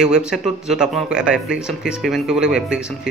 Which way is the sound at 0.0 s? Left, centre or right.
Centre.